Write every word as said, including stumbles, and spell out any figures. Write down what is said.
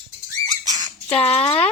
จ๋า